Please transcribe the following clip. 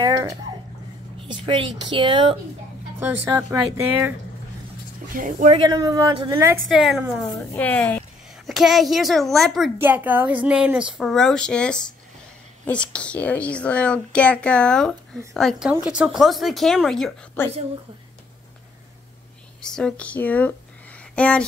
He's pretty cute. Close up right there. Okay, we're gonna move on to the next animal. Okay. Okay, here's our leopard gecko. His name is Ferocious. He's cute. He's a little gecko. Like, don't get so close to the camera. You're like, What does it look like? He's so cute. And